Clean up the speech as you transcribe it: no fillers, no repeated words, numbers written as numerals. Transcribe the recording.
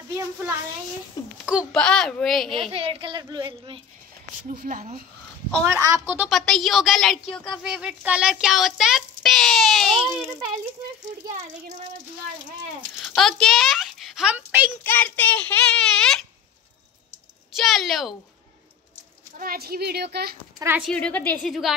अभी हम फुला रहे हैं ये गुब्बारे। मेरा favourite colour blue है, मैं ब्लू फुला रहा हूँ। और आपको तो पता ही होगा लड़कियों का फेवरेट कलर क्या होता है, पिंक। ये तो पहले इसमें फूट गया, लेकिन हमारे पास जुगाड़ है। ओके, हम पिंक करते हैं। चलो। और आज की वीडियो का देसी जुगाड़।